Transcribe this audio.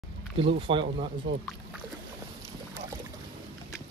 Good little fight on that as well.